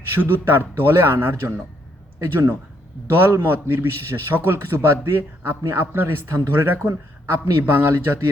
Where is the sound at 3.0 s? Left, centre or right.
Right.